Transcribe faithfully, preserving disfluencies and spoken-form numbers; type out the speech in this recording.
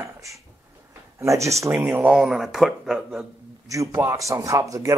And I just leave me alone, and I put the, the jukebox on top of the ghetto.